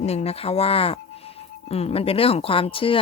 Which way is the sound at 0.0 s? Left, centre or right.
Left.